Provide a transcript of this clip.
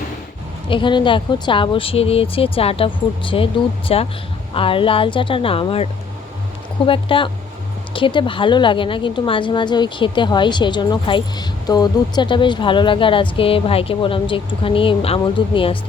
এখানে দেখো চা বসিয়ে দিয়েছি, চাটা ফুটছে, দুধ চা। আর লাল চাটা না আমার খুব একটা খেতে ভালো লাগে না, কিন্তু মাঝে মাঝে ওই খেতে হয় সেই জন্য খাই। তো দুধ চাটা বেশ ভালো লাগে। আর আজকে ভাইকে বললাম যে একটুখানি আমুল দুধ নিয়ে আসতে।